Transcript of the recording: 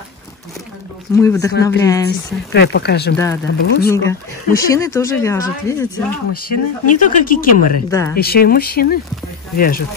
Мы вдохновляемся. Давай покажем. Да. Обложку. Книга. Мужчины тоже вяжут, видите? Мужчины. Не только кикиморы. Да. Еще и мужчины вяжут.